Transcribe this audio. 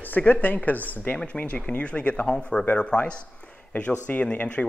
It's a good thing because damage means you can usually get the home for a better price. As you'll see in the entryway.